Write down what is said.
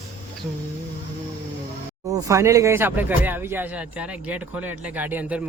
તો ફાઇનલી ગઈસ, આપણે ઘરે આવી ગયા છે. અત્યારે ગેટ ખોલે એટલે ગાડી અંદર.